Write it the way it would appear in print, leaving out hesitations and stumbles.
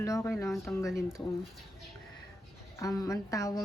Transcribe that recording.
Wala, kailangan tanggalin to. Ang tawag